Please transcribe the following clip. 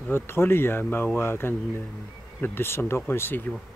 الدخولية ما هو كان ندي الصندوق ونسيو.